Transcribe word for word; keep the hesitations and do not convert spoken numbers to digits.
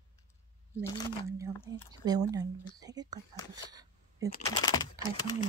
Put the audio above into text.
매운 양념에 매운 양념에 세 개까지 다 줬어. 그리고 달팽이.